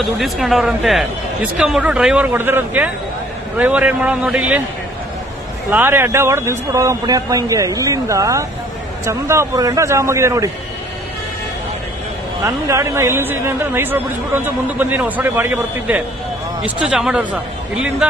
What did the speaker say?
ದುಡ್ಡು ಇಸ್ಕೊಂಡವ್ರಂತೆ. ಇಸ್ಕೊಂಬಿಟ್ಟು driver ಹೊಡೆದಿರೋದಕ್ಕೆ driver ಏನ್ ಮಾಡೋದು ನೋಡಿ, ಇಲ್ಲಿ ಲಾರಿ ಅಡ್ಡ ಹೊಡೆದು ನಿಲ್ಸ್ಬಿಟ್ಟು ಹೋಗ ಪುಣ್ಯಾತ್ಮ. ಹಿಂಗೆ ಇಲ್ಲಿಂದ ಚಂದಾಪುರ ಗಂಟ ಜಾಮ್ ಆಗಿದೆ ನೋಡಿ. ನನ್ನ ಗಾಡಿನ ಎಲ್ಲಿ ನಿಲ್ಸಿದ್ದೀನಿ ಅಂದ್ರೆ ನೈಸ್ ರೋಡ್ ಬಿಡಿಸ್ಬಿಟ್ಟು ಒಂದ್ಸಲ ಮುಂದಕ್ಕೆ ಬಂದಿದ್ದೀನಿ. ಹೊಸಡಿ ಬಾಡಿಗೆ ಬರ್ತಿದ್ದೆ. ಇಷ್ಟು ಜಾಮ್ ಮಾಡೋರು ಸರ್ ಇಲ್ಲಿಂದ.